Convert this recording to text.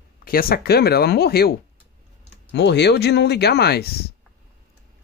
Porque essa câmera, ela morreu. Morreu de não ligar mais.